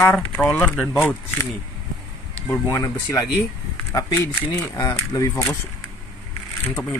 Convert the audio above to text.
Roller dan baut di sini. Berhubungan dengan besi lagi, tapi di sini lebih fokus untuk.